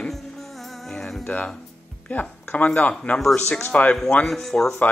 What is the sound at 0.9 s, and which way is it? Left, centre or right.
Speech, centre.